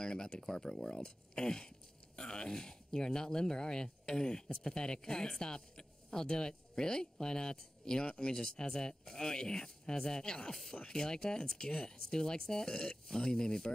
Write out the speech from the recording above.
Learn about the corporate world. You are not limber, are you? That's pathetic. All right, stop. I'll do it. Really? Why not? You know what? Let me just. How's that? Oh, yeah. How's that? Oh, fuck. You like that? That's good. Stu likes that? Oh, you made me burp.